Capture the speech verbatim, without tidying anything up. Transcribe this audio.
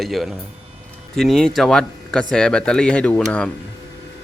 เยอะนะครับ ทีนี้จะวัดกระแสแบตเตอรี่ให้ดูนะครับ